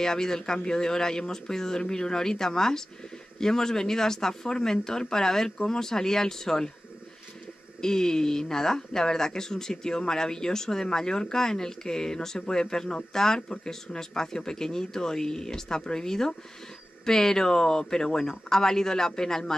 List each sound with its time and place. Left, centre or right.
0.0 s speech: centre
7.8 s speech: centre